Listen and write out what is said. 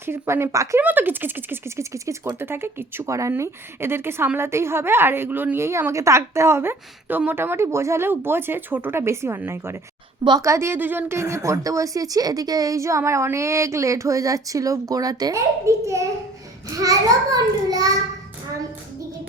মানে পাখির মতো কিচকিচ কিচকিচ কিচকিচ কিচকিচ করতে থাকে, কিচ্ছু করার নেই, এদেরকে সামলাতেই হবে আর এগুলো নিয়েই আমাকে থাকতে হবে। তো মোটামুটি বোঝালেও বোঝে, ছোটোটা বেশি অন্যায় করে। বকা দিয়ে দুজনকেই নিয়ে পড়তে বসিয়েছি। এদিকে এই যে আমার অনেক লেট হয়ে যাচ্ছিলো গোড়াতে। এইদিকে হ্যালো বন্ধুরা, দিকে।